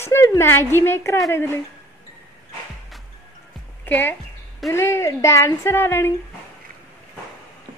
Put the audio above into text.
Maggi maker ആരാ ഇതില്? Okay, ഇതില് ഡാൻസർ ആരാണ്?